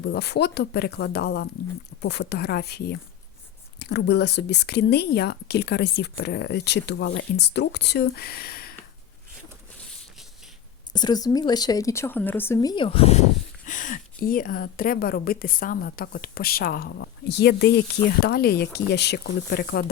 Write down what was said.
Робила фото, перекладала по фотографії, робила собі скріни, я кілька разів перечитувала інструкцію. Зрозуміла, що я нічого не розумію, і треба робити саме так от пошагово. Є деякі деталі, які я ще коли перекладала.